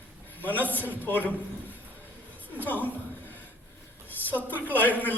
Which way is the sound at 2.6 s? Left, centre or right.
Left.